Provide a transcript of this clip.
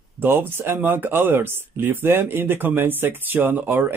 Doubts among others, leave them in the comment section or